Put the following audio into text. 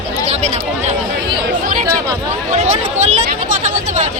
যাবে না, ফোন যাবে না। ফোন করলে তুমি কথা বলতে পারবে।